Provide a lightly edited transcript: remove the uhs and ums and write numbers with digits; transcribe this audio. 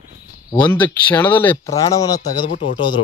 ಒಂದು ಕ್ಷಣದಲ್ಲಿ ಪ್ರಾಣವನ್ನ ತೆಗೆದ್ಬಿಟ್ಟು ಹೊರಟೋದ್ರು.